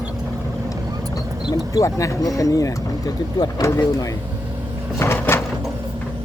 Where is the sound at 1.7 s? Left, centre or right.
Left.